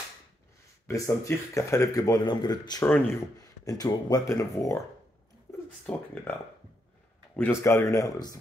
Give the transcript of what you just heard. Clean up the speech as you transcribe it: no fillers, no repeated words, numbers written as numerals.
And I'm going to turn you into a weapon of war. What is this talking about? We just got here now. There's